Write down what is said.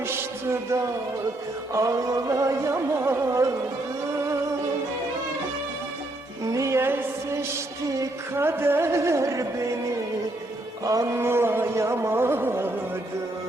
Da ağlayamadım. Niye seçti kader beni anlayamadım.